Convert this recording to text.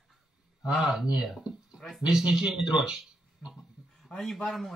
А, нет. Прости. Лесники не дрочат. Они бормочут.